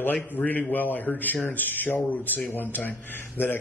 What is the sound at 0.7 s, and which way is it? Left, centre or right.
A man's voice, left.